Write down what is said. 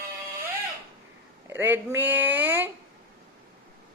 Redmi.